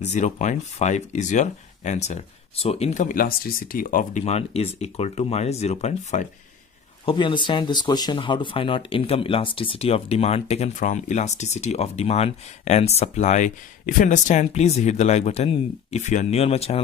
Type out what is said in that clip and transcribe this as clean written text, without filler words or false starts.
0.5 is your answer. So income elasticity of demand is equal to minus 0.5. Hope you understand this question, how to find out income elasticity of demand taken from elasticity of demand and supply. If you understand, please hit the like button. If you are new on my channel,